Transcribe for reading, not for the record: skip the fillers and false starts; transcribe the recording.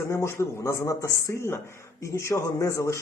Неможливо, вона занадто сильна і нічого не залишається.